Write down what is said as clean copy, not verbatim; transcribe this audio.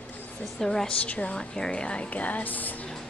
This is the restaurant area, I guess.